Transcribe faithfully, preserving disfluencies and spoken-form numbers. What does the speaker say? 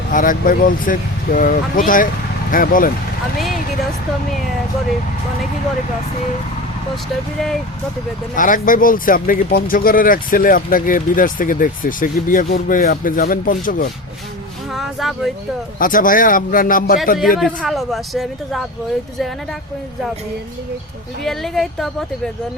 আর এক ভাই বলছে আহ, কোথায়? হ্যাঁ বলেন। আমি গৃহস্থ মেয়ে, গরিব, অনেকই গরিব আছি, কষ্ট ফিরে প্রতিবেদন। আর এক ভাই বলছে আপনি কি পঞ্চগড়ের এক ছেলে আপনাকে বিদেশ থেকে দেখছে, সে কি বিয়ে করবে, আপনি যাবেন পঞ্চগড়? হ্যাঁ যাবোই তো। আচ্ছা ভাইয়া, আমরা নাম্বারটা দিয়ে সে যদি আমার দিচ্ছি। ভালোবাসে আমি তো যাবোই, তুই যেখানে ডাকবো যাবো। বিয়ের লিগেই তো প্রতিবেদন।